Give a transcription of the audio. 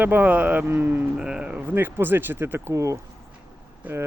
Треба в них позичити таку.